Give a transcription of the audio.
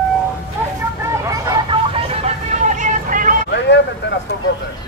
Lejemy teraz tą wodę.